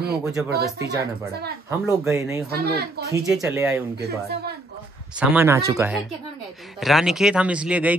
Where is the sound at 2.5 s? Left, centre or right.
Right.